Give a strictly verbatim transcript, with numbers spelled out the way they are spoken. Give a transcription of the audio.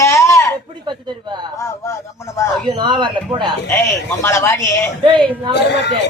எப்படி கத்து தருவா? வா வா, கம்முனு வா. ஐயோ, நான் வரல, போடா. ஏய், மம்மால வாடி. டேய், நான் வர மாட்டேன்.